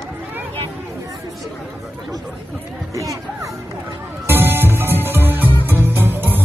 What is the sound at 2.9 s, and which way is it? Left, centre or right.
Music, right.